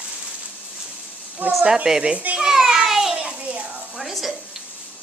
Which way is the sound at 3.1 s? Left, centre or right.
Right.